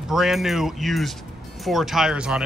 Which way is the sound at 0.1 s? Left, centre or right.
Centre.